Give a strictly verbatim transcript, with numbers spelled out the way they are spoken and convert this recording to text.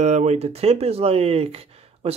Uh, wait, the tip is like, oh, it's